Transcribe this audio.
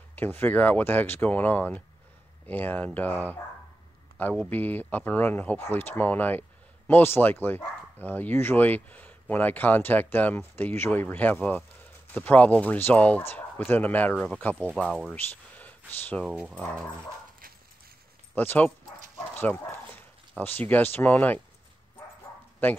can figure out what the heck's going on. And I will be up and running hopefully tomorrow night. Most likely. Usually when I contact them, they usually have the problem resolved within a matter of a couple of hours. So let's hope. So I'll see you guys tomorrow night. Thanks.